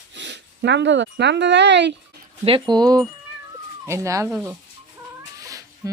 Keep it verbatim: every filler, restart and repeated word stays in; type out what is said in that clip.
ನಂದದ ನಂದದ ಬೇಕು ಇಲ್ಲ ಅದು.